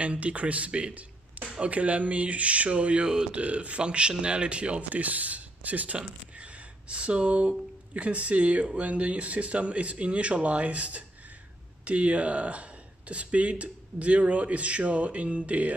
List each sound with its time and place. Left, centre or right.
0.0 s speech: right